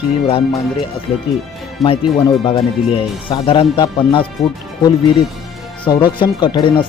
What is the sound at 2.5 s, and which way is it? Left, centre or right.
Speech, centre.